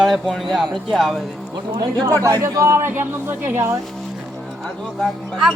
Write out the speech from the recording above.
પાણી છે, આપણે ક્યાં આવે છે? કેટલો ટાઈમ તો આવે કેમ તો કે આવે. આ જો. આ.